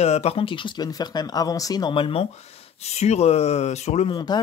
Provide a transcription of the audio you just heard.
Par contre, quelque chose qui va nous faire quand même avancer normalement sur le montage.